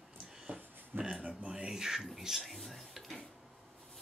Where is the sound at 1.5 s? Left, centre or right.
Centre.